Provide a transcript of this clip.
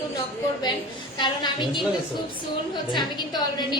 Knock করবেন, কারণ আমি কিন্তু খুব সুন হচ্ছে, আমি কিন্তু অলরেডি।